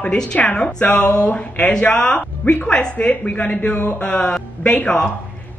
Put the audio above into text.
For this channel. So as y'all requested, we're gonna do a bake off.